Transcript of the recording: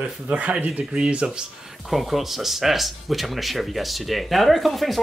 With a variety of degrees of quote-unquote success, which I'm going to share with you guys today. Now, there are a couple things I